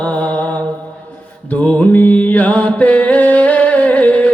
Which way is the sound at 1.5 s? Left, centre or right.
Left.